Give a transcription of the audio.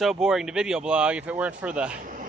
So boring to video blog if it weren't for the